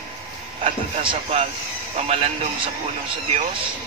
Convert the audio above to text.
Ato ta sa pagpamalandong sa pulong sa Dios.